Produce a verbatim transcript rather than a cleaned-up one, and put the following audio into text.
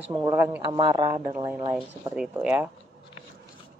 Mengurangi amarah dan lain-lain seperti itu ya.